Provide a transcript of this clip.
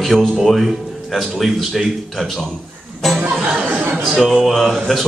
Kills boy, has to leave the state type song. So that's